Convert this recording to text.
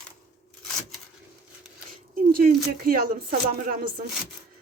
İnce ince kıyalım salamıramızın.